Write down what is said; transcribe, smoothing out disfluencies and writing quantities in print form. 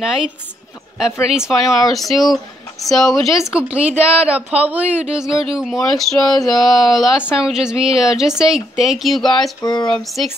Nights at Freddy's Final Hours 2. So we just complete that. Probably just gonna do more extras. Last time we just beat. Just say thank you guys for 6.